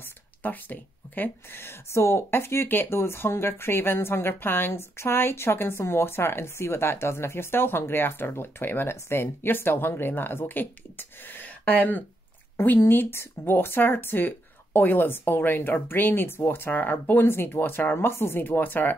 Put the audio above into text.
thirsty, okay? So if you get those hunger cravings, hunger pangs, try chugging some water and see what that does. And if you're still hungry after like 20 minutes, then you're still hungry and that is okay. Eat. We need water to oil us all round. Our brain needs water, our bones need water, our muscles need water.